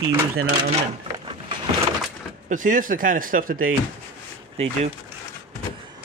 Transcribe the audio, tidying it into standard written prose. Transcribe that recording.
In them. But see, this is the kind of stuff that they do.